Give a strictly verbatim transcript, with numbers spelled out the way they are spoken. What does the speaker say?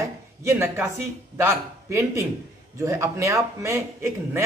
ये नक्काशीदार पेंटिंग जो है अपने आप में एक नया।